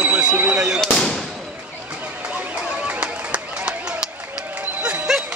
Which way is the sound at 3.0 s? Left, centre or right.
Right.